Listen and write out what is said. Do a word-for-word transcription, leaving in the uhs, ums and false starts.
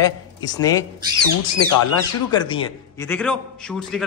इसने शूट्स निकालना शुरू कर दिए हैं। ये देख रहे हो, शूट्स निकल।